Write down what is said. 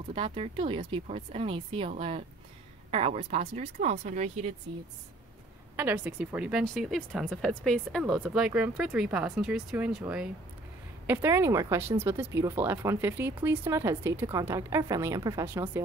Adapter, dual USB ports, and an AC outlet. Our outwards passengers can also enjoy heated seats. And our 60/40 bench seat leaves tons of headspace and loads of legroom for three passengers to enjoy. If there are any more questions about this beautiful F-150, please do not hesitate to contact our friendly and professional sales.